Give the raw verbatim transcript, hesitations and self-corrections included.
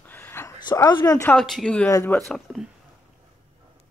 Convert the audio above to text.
So I was gonna talk to you guys about something.